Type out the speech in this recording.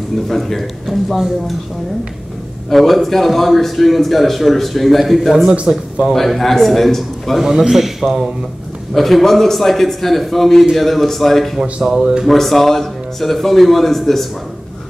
In the front here. One's longer, one's shorter. Oh, one's got a longer string, one's got a shorter string. I think that's One looks like foam. By accident. What? One looks like foam. Okay, one looks like it's kind of foamy, the other looks like more solid. More solid. Yeah. So the foamy one is this one.